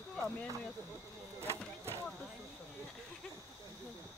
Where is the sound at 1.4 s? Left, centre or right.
Right.